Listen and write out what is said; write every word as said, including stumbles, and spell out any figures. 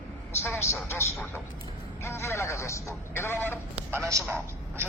বুঝতে পারছো? জজ কোর্ট, গিঞ্জি এলাকা জজ কোর্ট। এটা হলো আমার মানে শোনো।